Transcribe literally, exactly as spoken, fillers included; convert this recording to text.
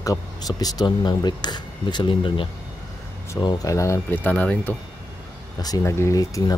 Cap sa piston ng brake, brake cylinder niya. So kailangan palitan na rin to kasi nagli-leaking na.